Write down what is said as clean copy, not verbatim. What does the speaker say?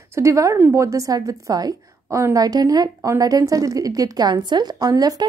So divide on both the side with 5. On right hand side it get cancelled. On left hand